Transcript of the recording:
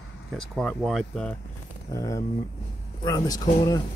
Gets quite wide there. Around this corner,